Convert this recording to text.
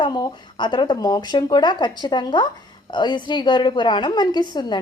ఆ తర్వాత మోక్షం కూడా ఖచ్చితంగా ఈ శ్రీ గరుడ పురాణం మనకిస్తుందండి.